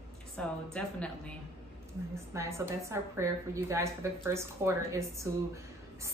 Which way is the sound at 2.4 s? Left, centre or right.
Centre.